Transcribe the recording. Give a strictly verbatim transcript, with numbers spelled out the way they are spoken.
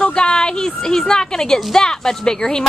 Guy. He's, he's not gonna get that much bigger. He might